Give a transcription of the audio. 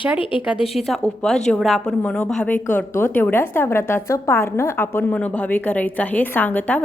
आषाढी एकादशीचा उपवास जेवढा आपण मनोभावे करतो तेवढ्याच त्या व्रताचं पारणं आपण मनोभावे करायचं आहे. सांगता.